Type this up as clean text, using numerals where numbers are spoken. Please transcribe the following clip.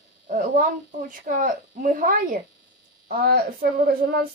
Лампочка мигає, а ферорезонанс.